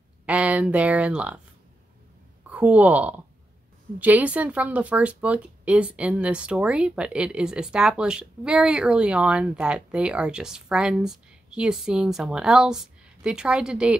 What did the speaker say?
And they're in love. Cool. Jason from the first book is in this story, but it is established very early on that they are just friends. He is seeing someone else. They tried to date.